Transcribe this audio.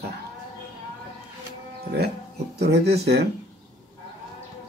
তাহলে উত্তর হইতেছে।